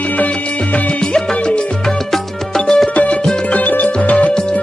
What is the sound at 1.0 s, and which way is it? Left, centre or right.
Music, left.